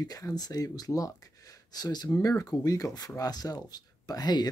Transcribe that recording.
You can say it was luck. So it's a miracle we got for ourselves. But hey,